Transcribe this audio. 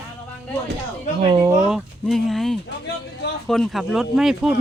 โห นี่ไง คนขับรถไม่พูด